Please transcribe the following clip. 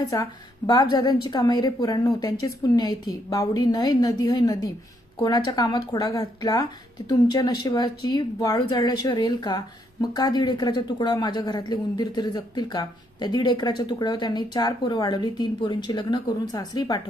बापदाद्यांची कमाई रे पोरांनो, त्यांचीच पुण्य आहे ती. बावडी नय, नदी है नदी. कोणाच्या कामात खोडा घातला ती तुमच्या नशिबाची वाळू जळल्याशिवाय राहील का? मग का 1.5 एकराच्या तुकड्यावर माझ्या घरातले उंदीर तरी जगतील का? त्या 1.5 एकराच्या तुकड्यावर त्यांनी 4 पोरं वाढवली, 3 पोरींची लग्न करून सासरी पाठवली.